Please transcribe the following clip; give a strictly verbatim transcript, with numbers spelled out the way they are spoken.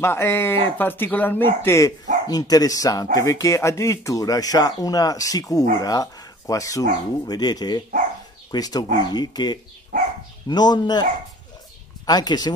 Ma è particolarmente interessante perché addirittura c'ha una sicura quassù, vedete? Questo qui, che non, anche se